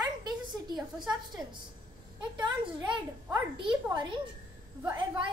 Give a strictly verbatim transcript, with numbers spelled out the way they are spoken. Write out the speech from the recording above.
And basicity of a substance. It turns red or deep orange. Why?